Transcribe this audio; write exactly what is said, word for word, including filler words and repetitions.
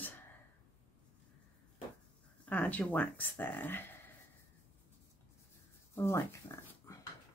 Add your wax there, like that.